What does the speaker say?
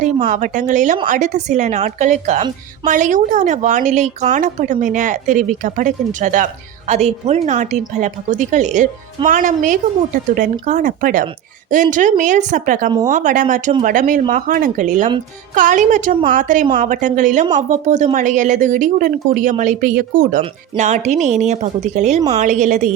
மாவட்டங்களிலும் அடுத்த சில நாட்களுக்கு மழையூடான வானிலை காணப்படும் என தெரிவிக்கப்படுகின்றது. அதேபோல் நாட்டின் பல பகுதிகளில் வானம் மேகமூட்டத்துடன் காணப்படும். இன்று மேல் சப்ரகமுவ, வட மற்றும் வடமேல் மாகாணங்களிலும் காலி மற்றும் மாத்தறை மாவட்டங்களிலும் அவ்வப்போது மழை அல்லது இடியுடன் கூடிய மழை பெய்யக்கூடும். நாட்டின் ஏனைய பகுதிகளில் மாலை அல்லது